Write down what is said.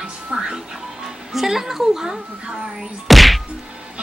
Saan lang nakuha? Cars.